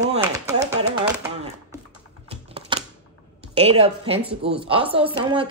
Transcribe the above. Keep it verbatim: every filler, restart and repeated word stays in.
On, clarify the Hierophant. Eight of Pentacles. Also, someone